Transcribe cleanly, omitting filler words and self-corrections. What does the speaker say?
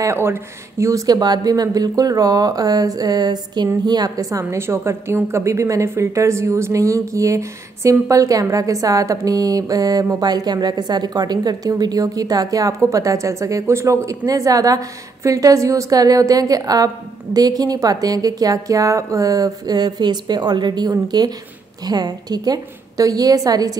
है और यूज़ के बाद भी मैं बिल्कुल रॉ स्किन ही आपके सामने शो करती हूँ। कभी भी मैंने फ़िल्टर्स यूज़ नहीं किए, सिंपल कैमरा के साथ, अपनी मोबाइल कैमरा के साथ रिकॉर्डिंग करती हूँ वीडियो की, ताकि आपको पता चल सके। कुछ लोग इतने ज़्यादा फ़िल्टर्स यूज़ कर रहे होते हैं कि आप देख ही नहीं पाते हैं कि क्या क्या फेस पे ऑलरेडी उनके है, ठीक है। तो ये सारी।